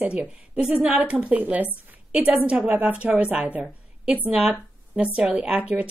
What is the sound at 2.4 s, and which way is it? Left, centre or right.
A woman's voice, right.